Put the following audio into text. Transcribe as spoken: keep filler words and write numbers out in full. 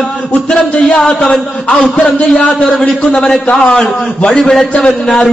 ഉത്തരം ചെയ്യാത്തവൻ ആ ഉത്തരം ചെയ്യാത്തവരെ വിളിക്കുന്നവനേക്കാൾ വഴിപിഴച്ചവൻ ആരും.